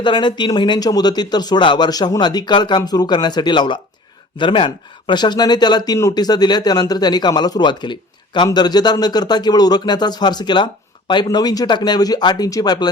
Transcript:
ठेकेदाराने 3 महिन्यांच्या मुदतीत तर सोडा, वर्षाहून अधिक काळ काम सुरू करण्यासाठी लावला. दरम्यान प्रशासनाने त्याला तीन नोटिसा दिल्या. त्यानंतर त्यांनी कामाला सुरुवात केली. काम दर्जेदार न करता केवळ उरकण्याचाच फार्स केला. पाईप 9 इंची टाकण्याऐवजी 8 इंची पाईपलाईन.